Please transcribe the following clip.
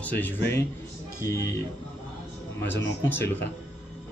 Vocês veem que... Mas eu não aconselho, tá?